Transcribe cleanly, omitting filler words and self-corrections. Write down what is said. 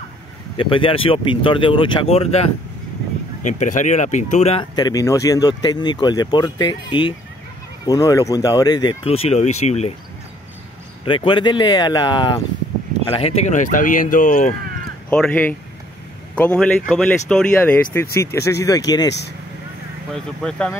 Después de haber sido pintor de brocha gorda, empresario de la pintura, terminó siendo técnico del deporte y uno de los fundadores del Club Siloé Visible. Recuérdele a la gente que nos está viendo, Jorge, cómo es la historia de este sitio. ¿Ese sitio de quién es? Pues supuestamente.